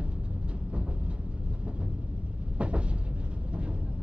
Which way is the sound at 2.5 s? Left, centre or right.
Right.